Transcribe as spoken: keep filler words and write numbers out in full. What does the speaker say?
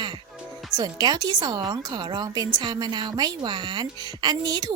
ส่วนแก้วที่ สอง ขอลองเป็นชามะนาวไม่หวาน อันนี้ถูก